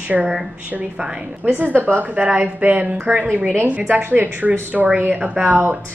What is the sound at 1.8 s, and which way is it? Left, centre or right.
A woman's voice, right.